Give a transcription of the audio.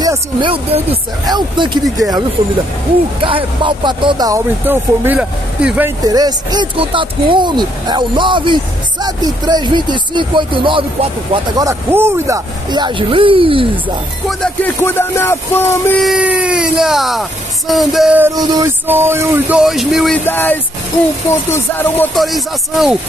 Assim, meu Deus do céu, é um tanque de guerra, viu, família? O carro é pau pra toda a obra. Então, família, tiver interesse, entre em contato com o homem, é o 973258944. Agora cuida e agiliza. Cuida que cuida, minha família. Sandero dos Sonhos 2010, 1.0 motorização.